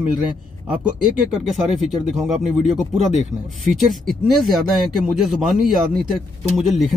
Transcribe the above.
मिल रहे हैं। आपको एक एक करके सारे फीचर दिखाऊंगा, अपनी वीडियो को पूरा देखना है। फीचर्स इतने ज़्यादा हैं कि मुझे ज़ुबानी याद नहीं थे, तो मुझे लिखने।